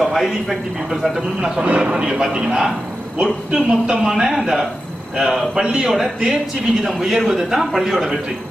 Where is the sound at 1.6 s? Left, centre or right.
Right.